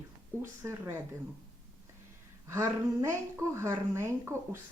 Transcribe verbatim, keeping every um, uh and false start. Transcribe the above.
Усередину. Гарненько, гарненько.